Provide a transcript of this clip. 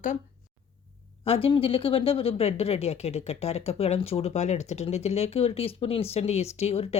ആദ്യം ഇതിലേക്ക് വേണ്ട ഒരു ബ്രെഡ് റെഡിയാക്കി എടുക്കട്ടെ. അരക്കപ്പ് ഇളം ചൂടുപാൽ എടുത്തിട്ടുണ്ട്. ഇതിലേക്ക് ഒരു teaspoon instant east, ഒരു